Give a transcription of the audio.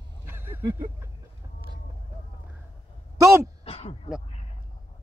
Tom!